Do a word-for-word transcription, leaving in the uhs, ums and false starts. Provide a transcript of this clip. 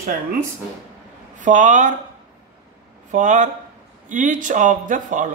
For for each of the following.